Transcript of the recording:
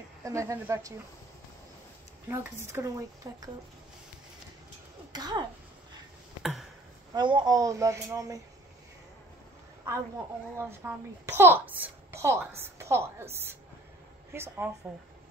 And I hand it back to you. No, because it's going to wake back up. God. I want all 11 on me. I want all 11 on me. Pause. Pause. Pause. He's awful.